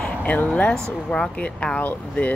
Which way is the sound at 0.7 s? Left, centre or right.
Centre.